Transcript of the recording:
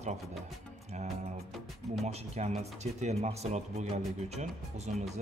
Atrofida. Bu mashinkamiz chet el mahsuloti bo'lganligi uchun o'zimizni.